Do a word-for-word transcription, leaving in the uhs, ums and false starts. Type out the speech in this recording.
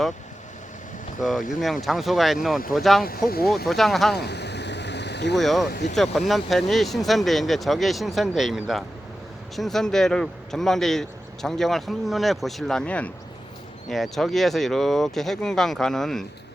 그 유명 장소가 있는 도장포구 도장항이고요. 이쪽 건너편이 신선대인데 저게 신선대입니다. 신선대를 전망대 전경을 한눈에 보시려면 예, 저기에서 이렇게 해금강 가는.